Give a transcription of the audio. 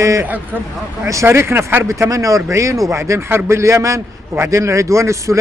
شاركنا في حرب 48 وبعدين حرب اليمن وبعدين العدوان الثلاثي.